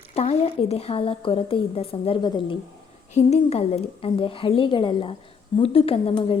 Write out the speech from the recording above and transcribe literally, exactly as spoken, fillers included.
ತಾಯ ಎದೆಹಾಲ ಕೊರತೆ ಇದ್ದ ಸಂದರ್ಭದಲ್ಲಿ ಹಿಂದಿನ ಕಾಲದಲ್ಲಿ ಅಂದರೆ ಹಳ್ಳಿಗಳೆಲ್ಲ ಮುದ್ದು ಕಂದಮ್ಮಗಳಿಗೆ.